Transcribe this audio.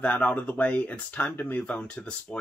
That out of the way, it's time to move on to the spoilers.